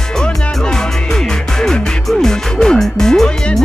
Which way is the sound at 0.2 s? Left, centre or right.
Centre.